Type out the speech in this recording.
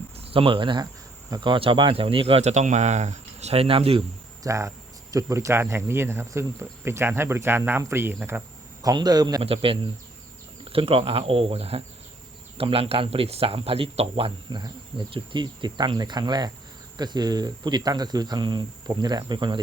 เสมอนะฮะแล้วก็ชาวบ้านแถวนี้ก็จะต้องมาใช้น้ำดื่มจากจุดบริการแห่งนี้นะครับ ซึ่งเป็นการให้บริการน้ำฟรีนะครับ ของเดิมเนี่ยมันจะเป็น เครื่องกรอง RO นะฮะ กำลังการผลิต 3,000 ลิตรต่อวันนะฮะในจุดที่ติดตั้งในครั้งแรก ก็คือผู้ติดตั้งก็คือทางผมนี่แหละเป็นคนมาติด